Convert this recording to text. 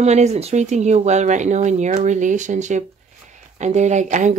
Someone isn't treating you well right now in your relationship, and they're like angry.